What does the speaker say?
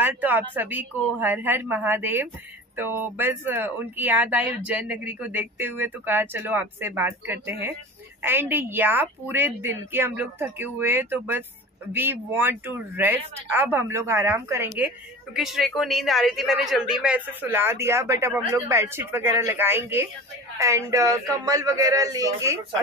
तो आप सभी को हर हर महादेव। तो बस उनकी याद आई उज्जैन नगरी को देखते हुए, तो कहा चलो आपसे बात करते हैं। एंड या पूरे दिन के हम लोग थके हुए हैं, तो बस we want to rest. अब हम लोग आराम करेंगे क्योंकि श्रेय को नींद आ रही थी, मैंने जल्दी में ऐसे सुला दिया। बट अब हम लोग बेडशीट वगैरह लगाएंगे एंड कम्बल वगैरह लेंगे।